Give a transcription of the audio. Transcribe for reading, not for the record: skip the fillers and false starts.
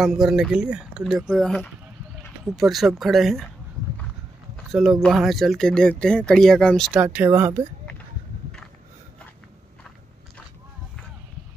काम करने के लिए। तो देखो यहाँ ऊपर सब खड़े हैं, चलो वहाँ चल के देखते हैं। कड़िया काम स्टार्ट है वहाँ पे।